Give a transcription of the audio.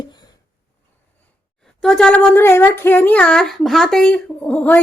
তো চলো বন্ধুরা, এবার খেয়ে নিই, আর ভাত এই হয়ে।